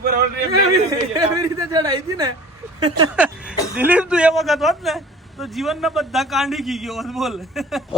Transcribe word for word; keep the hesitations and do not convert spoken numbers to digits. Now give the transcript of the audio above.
એવી રીતે ચડાઈ હતી ને દિલીપ, તું એ વખત હોત ને તો જીવનના બધા કાંડી ગઈ ગયો હોત, બોલ.